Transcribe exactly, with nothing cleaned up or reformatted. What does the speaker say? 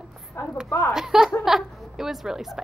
Out of a box. It was really spicy.